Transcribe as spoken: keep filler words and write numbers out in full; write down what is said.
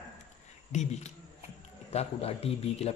D B කියලා. ඉතා කුඩා D B කියලා.